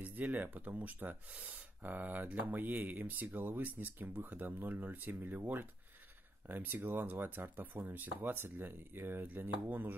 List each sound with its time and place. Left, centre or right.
0.0 s speech: right